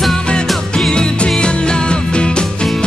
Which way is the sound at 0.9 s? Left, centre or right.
Left.